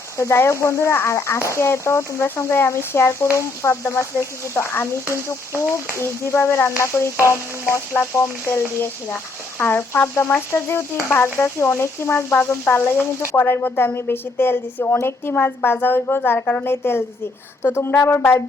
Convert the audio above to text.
তো যাই হোক বন্ধুরা, আর আজকে তো তোমরা সঙ্গে আমি শেয়ার করুম পাবদা মাছ রেসিপি। তো আমি কিন্তু খুব ইজিভাবে রান্না করি, কম মশলা কম তেল দিয়ে সেরা। আর পাবদা মাছটা যেহেতু ভাজতাছি, অনেকটি মাছ ভাজুম, তার লাগে কিন্তু কড়াইয়ের মধ্যে আমি বেশি তেল দিছি, অনেকটি মাছ ভাজা হইব যার কারণেই তেল দিছি। তো তোমরা আবার।